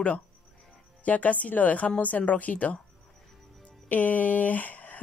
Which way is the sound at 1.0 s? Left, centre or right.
Left.